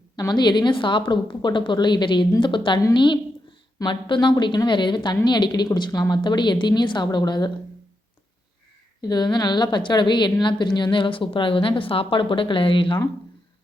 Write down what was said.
நம்ம வந்து எதுவுமே சாப்பிட உப்பு போட்ட பொருள் வேறு எந்த தண்ணி மட்டும்தான் குடிக்கணும். வேறு எதுவுமே தண்ணி அடிக்கடி குடிச்சிக்கலாம், மற்றபடி எதையுமே சாப்பிடக்கூடாது. இது வந்து நல்லா பச்சை போய் எண்ணெய்லாம் பிரிஞ்சு வந்து எவ்வளோ சூப்பராக இருக்குது. இப்போ சாப்பாடு போட்டு கிளறிடலாம்.